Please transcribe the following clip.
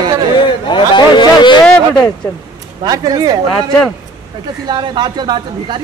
चल चल, ए बेटे चल। बाहर चलिए। हाँ, चल। कैसे चिल्ला रहे? बाहर चल, बाहर चल, भिखारी।